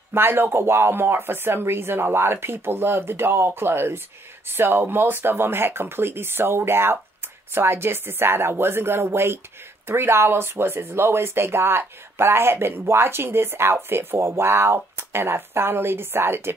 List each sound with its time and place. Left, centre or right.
0.1 s speech: right